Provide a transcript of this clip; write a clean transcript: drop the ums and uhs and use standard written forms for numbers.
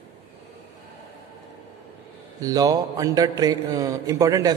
Law under important.